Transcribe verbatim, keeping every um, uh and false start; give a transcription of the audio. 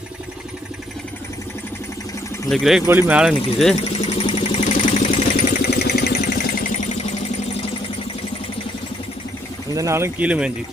இந்த கிரே கோழி மேலே நிற்கிது. இந்த நாளும் கீழே மேய்ஞ்சிக்கிட்டு.